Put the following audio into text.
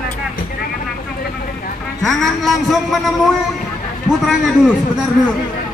Jangan langsung menemui putranya dulu, sebentar dulu.